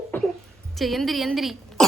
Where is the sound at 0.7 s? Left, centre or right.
Centre.